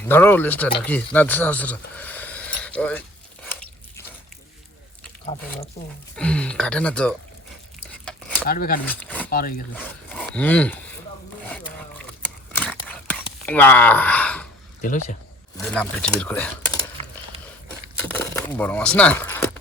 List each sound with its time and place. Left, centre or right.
0.0 s speech: centre
6.1 s speech: centre
8.4 s speech: left
8.9 s a sound: centre
9.3 s speech: left
9.7 s speech: centre
11.4 s a sound: centre
13.4 s speech: centre
15.5 s speech: centre
18.1 s a sound: centre